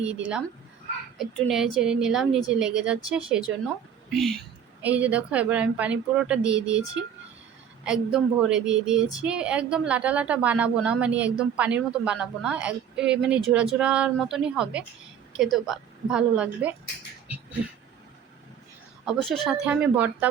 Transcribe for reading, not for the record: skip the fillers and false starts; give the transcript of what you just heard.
দিয়ে দিলাম, একটু নেড়ে চেড়ে নিলাম, নিচে লেগে যাচ্ছে সেজন্য। এই যে দেখো, এবার আমি পানি পুরোটা দিয়ে দিয়েছি, একদম ভরে দিয়ে দিয়েছি। একদম লাটা লাটা বানাবো না, মানে একদম পানির মতো বানাবো না, মানে ঝোড়া ঝোড়ার মতনই হবে, খেতেও ভালো লাগবে। অবশ্য সাথে আমি ভর্তা।